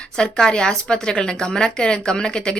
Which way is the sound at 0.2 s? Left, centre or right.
Centre.